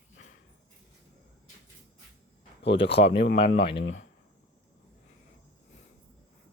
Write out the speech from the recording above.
โผล่จากขอบนี้ประมาณหน่อยหนึ่ง